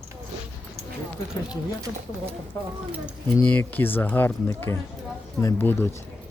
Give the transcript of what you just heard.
І ніякі загарбники не будуть.